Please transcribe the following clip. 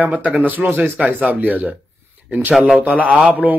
तक नस्लों से इसका हिसाब लिया जाए। इंशाअल्लाह ताला आप लोगों।